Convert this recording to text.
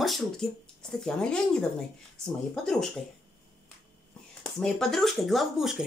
Маршрутке с Татьяной Леонидовной, с моей подружкой. С моей подружкой, главбушкой.